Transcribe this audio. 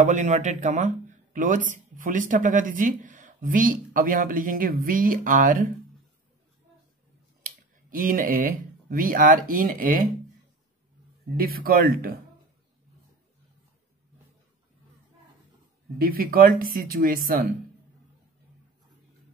Double inverted comma close, full stop लगा दीजिए। We, अब यहां पे लिखेंगे we are in a difficult situation।